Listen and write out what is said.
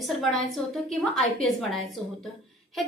बनायचं होतं किंवा IPS बनायचं होतं. हे.